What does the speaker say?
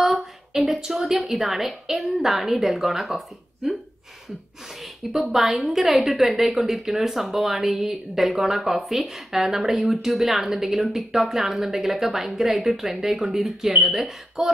എന്റെ ചോദ്യം ഇതാണ്, എന്താണ് ഈ ഡൽഗോണ കോഫി? ഇപ്പൊ ഭയങ്കരമായിട്ട് ട്രെൻഡ് ആയിക്കൊണ്ടിരിക്കുന്ന ഒരു സംഭവമാണ് ഈ ഡൽഗോണ കോഫി. നമ്മുടെ യൂട്യൂബിലാണെന്നുണ്ടെങ്കിലും ടിക്ടോക്കിലാണെന്നുണ്ടെങ്കിലൊക്കെ ഭയങ്കരമായിട്ട് ട്രെൻഡ് ആയിക്കൊണ്ടിരിക്കുകയാണത്.